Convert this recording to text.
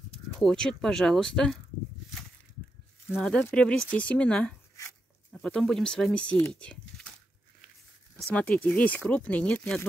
Хочет, пожалуйста. Надо приобрести семена. А потом будем с вами сеять. Посмотрите, весь крупный, нет ни одного.